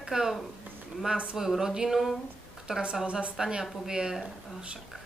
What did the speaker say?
Má svoju rodinu, ktorá sa ho zastane a povie, však.